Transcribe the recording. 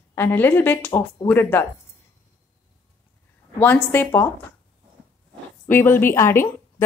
and a little bit of urad dal. Once they pop, we will be adding the